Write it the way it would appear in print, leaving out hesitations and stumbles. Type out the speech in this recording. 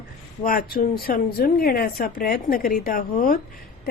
वाचून समजून घेण्याचा प्रयत्न करीत आहोत.